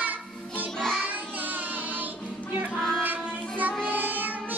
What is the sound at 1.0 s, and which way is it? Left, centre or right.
Child singing, right.